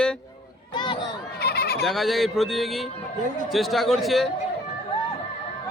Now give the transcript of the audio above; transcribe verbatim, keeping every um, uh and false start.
দেখা যায় এই প্রতিযোগী চেষ্টা করছে।